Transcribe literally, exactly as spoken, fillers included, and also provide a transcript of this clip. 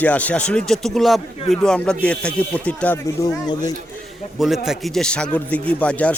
আসে। আসলে যতগুলা ভিডিও আমরা দিয়ে থাকি, প্রতিটা ভিডিওর মধ্যে বলে থাকি যে সাগরদিঘি বাজার।